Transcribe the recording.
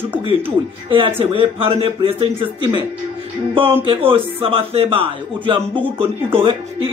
Uquka iy'ntuli eyathengwe ePhara neBree sesitimela. Bonke osabahlebayo uthi uyambuka ugqoke.